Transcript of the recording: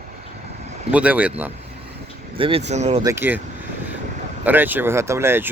Буде видно. Дивіться, народ, які речі виготовляє.